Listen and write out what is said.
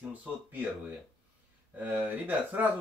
701. Ребят, сразу